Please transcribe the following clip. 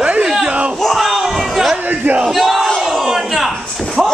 There you go. There you go. No, you're not.